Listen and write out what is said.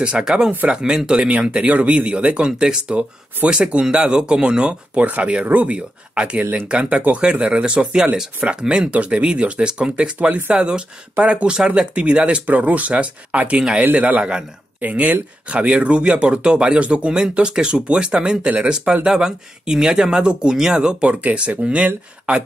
Se sacaba un fragmento de mi anterior vídeo de contexto, fue secundado, como no, por Javier Rubio, a quien le encanta coger de redes sociales fragmentos de vídeos descontextualizados para acusar de actividades prorrusas a quien a él le da la gana. En él, Javier Rubio aportó varios documentos que supuestamente le respaldaban y me ha llamado cuñado porque, según él,